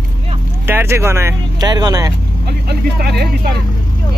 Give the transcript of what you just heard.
Tyre चाहिँ गनायो, tyre गनायो। अलि बिस्तारै है, बिस्तारै।